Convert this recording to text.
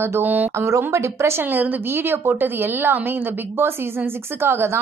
அவன் ரொம்ப டிப்ரெஷன்ல இருந்து வீடியோ போட்டது எல்லாமே இந்த Bigg Boss season 6க்காக தான்.